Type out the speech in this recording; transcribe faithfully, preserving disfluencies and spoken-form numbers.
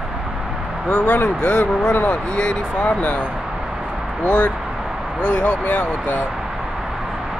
We're running good. We're running on E eighty-five now. Ward really helped me out with that.